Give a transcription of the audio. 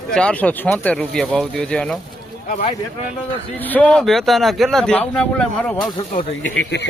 476 રૂપિયા ભાવ થયો છે એનો. ભાઈ, શું બેતાના કેટલા થયા? ભાવ ના બોલાય, મારો ભાવ સસ્તો થઈ જાય.